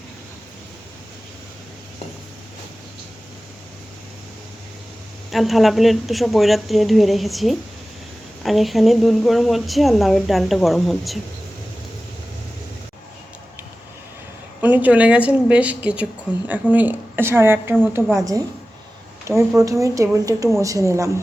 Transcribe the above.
আর থালা প্লেট তো সব ওই রাত্রে ধুয়ে রেখেছি। আর এখানে দুধ গরম হচ্ছে আর লাউয়ের ডালটা গরম হচ্ছে। উনি চলে গেছেন বেশ কিছুক্ষণ, এখন ওই 8:30টার মতো বাজে। তো আমি প্রথমেই টেবিলটা একটু মুছে নিলাম।